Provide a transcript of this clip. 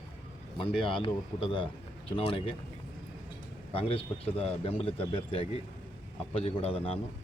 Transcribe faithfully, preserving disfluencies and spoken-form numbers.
ಮಂಡ್ಯ ಹಾಲು ಒಕ್ಕೂಟದ ಚುನಾವಣೆಗೆ ಕಾಂಗ್ರೆಸ್ ಪಕ್ಷದ ಬೆಂಬಲಿತ ಅಭ್ಯರ್ಥಿಯಾಗಿ ಅಪ್ಪಾಜಿಗೌಡಾದ ನಾನು.